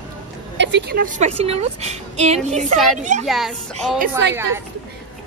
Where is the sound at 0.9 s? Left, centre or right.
Right.